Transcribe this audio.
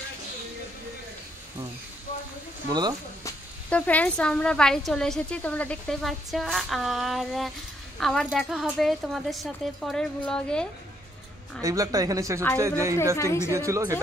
বলে দাও। তো ফ্রেন্ডস, আমরা বাড়ি চলে এসেছি, তোমরা দেখতেই পাচ্ছ। আর আবার দেখা হবে তোমাদের সাথে পরের ব্লগে। এই ব্লগটা এখানে শেষ হচ্ছে, যে ইন্টারেস্টিং ভিডিও ছিল সেটা।